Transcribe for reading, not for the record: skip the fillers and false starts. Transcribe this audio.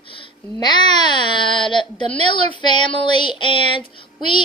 Mad, the Miller family, and we